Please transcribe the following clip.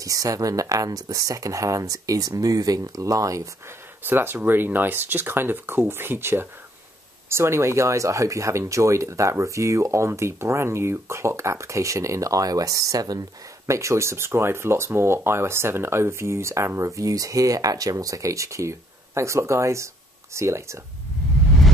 7 and the second hand is moving live. So that's a really nice, just kind of cool feature. So anyway guys, I hope you have enjoyed that review on the brand new clock application in iOS 7. Make sure you subscribe for lots more iOS 7 overviews and reviews here at General Tech HQ. Thanks a lot guys, see you later.